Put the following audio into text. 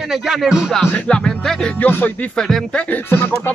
Ya Neruda. La mente, yo soy diferente, se me ha cortado.